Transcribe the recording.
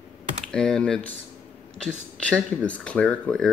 And it's just check if it's clerical error.